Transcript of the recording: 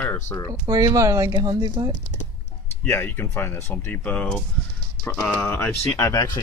Wires through. Where you bought it, like a Home Depot? Yeah, you can find this Home Depot. I've actually.